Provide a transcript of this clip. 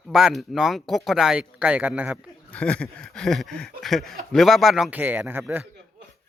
บ้านน้องคกคไดใกล้กันนะครับ หรือว่าบ้านน้องแขนะครับเด้อ